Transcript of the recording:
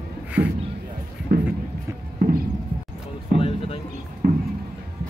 Quando tu fala ele já tá em.